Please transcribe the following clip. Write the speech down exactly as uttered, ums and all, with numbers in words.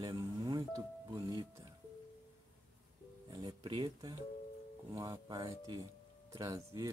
Ela é muito bonita. Ela é preta com a parte traseira.